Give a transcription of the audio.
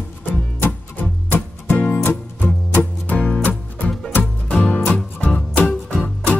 (no speech)